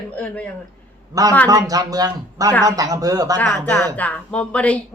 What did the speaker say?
เอิ้นว่าหยังอะ บ้าน บ้านชานเมือง บ้าน จ้ะ บ้านต่างอำเภอ บ้านต่างอำเภอ จ้าจ้าบ่ได้